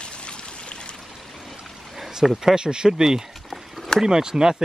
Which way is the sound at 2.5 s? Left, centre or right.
Right.